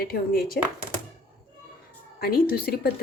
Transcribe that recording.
ठेवून द्यायचे. आणि दुसरी पद्धत.